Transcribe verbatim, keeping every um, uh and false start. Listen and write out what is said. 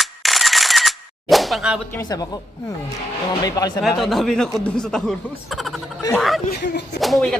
Pang-abot kami sa bako. Hmm. Tumambay pa kami sa bahay. Ito, dami na ko doon sa Taurus. What? Umuwi ka.